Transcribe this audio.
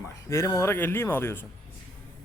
Verim olarak 50'yi mi alıyorsun?